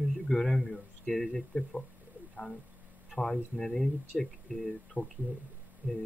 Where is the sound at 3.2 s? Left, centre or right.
Centre.